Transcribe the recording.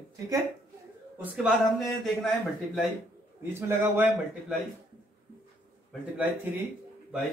ठीक है। उसके बाद हमने देखना है मल्टीप्लाई, बीच में लगा हुआ है multiply, multiply 3 by।